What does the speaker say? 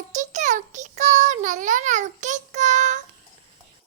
ഇളക്കിക്കോ ഇളക്കിക്കോ, നല്ലോണം ഇളക്കിക്കോ.